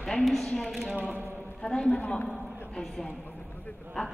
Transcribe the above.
第2試合場、ただいまの対戦。